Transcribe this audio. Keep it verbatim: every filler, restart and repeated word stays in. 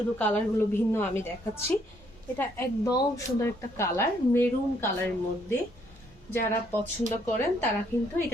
শুধু কালারগুলো ভিন্ন আমি দেখাচ্ছি। এটা একদম সুন্দর একটা কালার, মেরুন কালারের মধ্যে। যারা পছন্দ করেন তারা কিন্তু এটা।